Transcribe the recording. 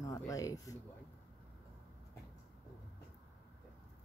Not life.